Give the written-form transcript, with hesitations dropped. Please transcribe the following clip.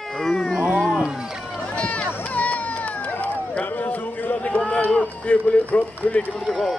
Ja. Kaptein Sol vil at de kommer deg opp, flott, like med fall.